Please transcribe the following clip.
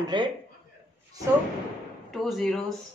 100. So 2 zeros.